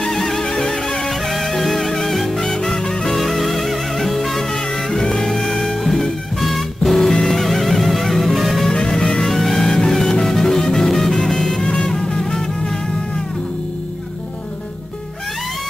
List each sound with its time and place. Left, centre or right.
0.0 s music: centre
2.4 s music: centre
3.2 s music: centre
6.4 s music: centre
8.6 s music: centre
9.3 s music: centre